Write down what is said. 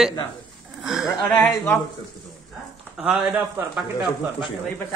না, হ্যাঁ, এটা অফ কর, বাকিটা অফ কর। এই পাশে।